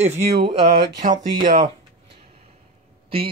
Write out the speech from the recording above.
If you count the